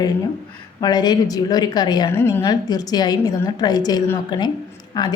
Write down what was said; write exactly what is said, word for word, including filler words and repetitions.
കഴിഞ്ഞു. വളരെ രുചിയുള്ള ഒരു കറിയാണ്. നിങ്ങൾ തീർച്ചയായും ഇതൊന്ന് ട്രൈ ചെയ്ത് നോക്കണേ. ആദ്യം.